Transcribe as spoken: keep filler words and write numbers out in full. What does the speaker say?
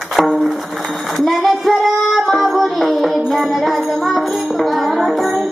Dnyaneshwar Mauli Dnyanraj Mauli Tukaram.